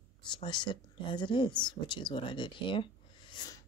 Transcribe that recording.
slice it as it is, which is what I did here.